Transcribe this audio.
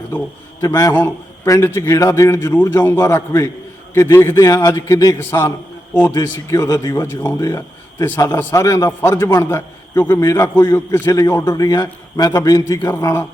دیو۔ تے میں ہن پنڈ چ گیڑا دین ضرور جاؤں گا رکھوے کہ دیکھدے ہاں اج کنے کسان اوہ دیسی گھیو دا دیوا جگاؤندے آ۔ تے ساڈا ساریاں دا فرض بندا، کیونکہ میرا کوئی کسے لئی آرڈر نہیں ہے، میں تاں بینتی کرن والا۔